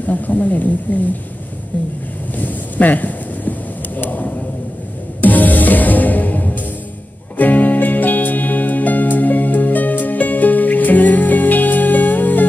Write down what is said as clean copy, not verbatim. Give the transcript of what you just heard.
เราเข้ามาเลทนิดนึง มา